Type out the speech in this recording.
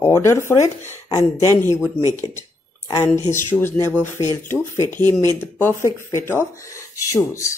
Order for it and then he would make it. And his shoes never failed to fit. He made the perfect fit of shoes.